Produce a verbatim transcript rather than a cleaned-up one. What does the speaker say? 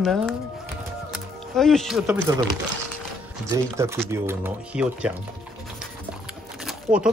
な。あ、よし、食べた食べた。贅沢病のひよちゃん。お、食